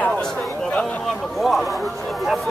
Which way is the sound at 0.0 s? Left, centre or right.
Centre.